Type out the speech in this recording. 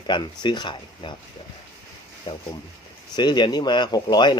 การซื้อขายนะครับ อย่างผมซื้อเหรียญนี้มา 600